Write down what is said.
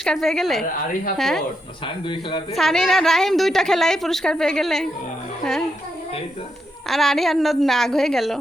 পুরস্কার পেয়ে গেলে। হ্যাঁ, সানিন আর রাহিম দুইটা খেলায় পুরস্কার পেয়ে গেলে। হ্যাঁ, আর আরিয়ান নাগ হয়ে গেল।